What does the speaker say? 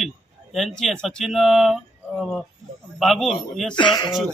यांची सचिन बागुल हे.